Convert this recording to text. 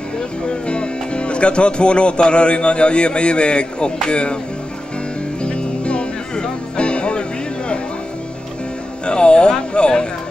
Jag ska ta två låtar här innan jag ger mig iväg och... Har du bil nu? Ja.